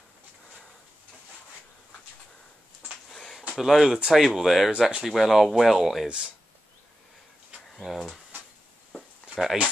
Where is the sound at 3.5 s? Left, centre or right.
Centre.